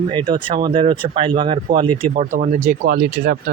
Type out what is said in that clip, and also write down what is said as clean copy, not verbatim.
এটা হচ্ছে আমাদের হচ্ছে পাইল ভাঙার কোয়ালিটি। বর্তমানে যে কোয়ালিটিটা আপনার।